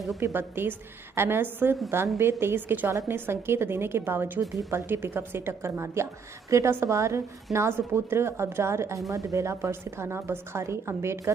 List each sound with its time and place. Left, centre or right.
0.2 s a woman's voice: right
2.9 s a woman's voice: right